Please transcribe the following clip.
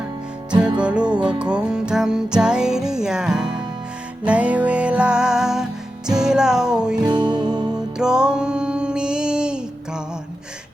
เธอก็รู้ว่าคงทำใจได้ยาก ในเวลาที่เราอยู่ตรงนี้ก่อน